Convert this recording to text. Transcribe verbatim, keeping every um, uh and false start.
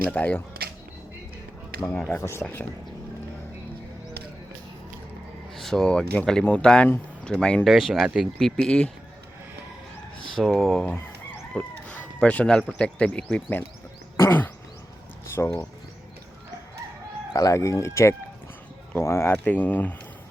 Na tayo, mga ka-construction. So, huwag niyong kalimutan, reminders, yung ating P P E. So, personal protective equipment. So, palaging i-check kung ang ating